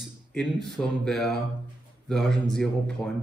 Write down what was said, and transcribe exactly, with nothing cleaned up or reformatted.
in firmware version zero point.